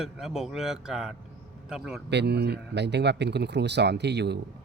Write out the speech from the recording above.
ระบบเรืออากาศตำรวจ เป็นหมายถึงว่าเป็นคุณครูสอนที่อยู่